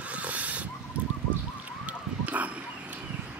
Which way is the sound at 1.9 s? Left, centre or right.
Right.